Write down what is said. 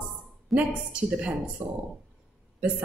Next to the pencil.